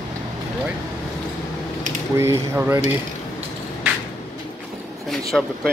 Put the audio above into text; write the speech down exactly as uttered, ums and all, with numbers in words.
All right, we already finished up the paint.